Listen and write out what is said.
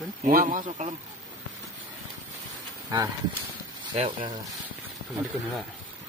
Moal masuk kalem. Nah, ya udah. Kembalikan heula.